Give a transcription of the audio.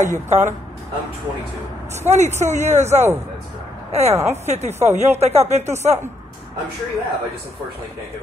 You, Connor? I'm 22. 22 years old. That's correct. Damn, I'm 54. You don't think I've been through something? I'm sure you have. I just unfortunately can't give